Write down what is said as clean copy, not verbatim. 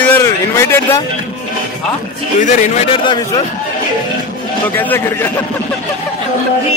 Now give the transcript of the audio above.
इधर इनवाइटेड था? हाँ? तू इधर इनवाइटेड था विश्वास, तो कैसे गिर गया?